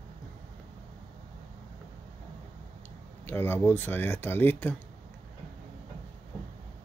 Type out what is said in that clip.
Ya la bolsa ya está lista.